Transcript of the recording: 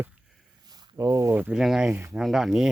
โอ้เป็นยังไงทางด้านนี้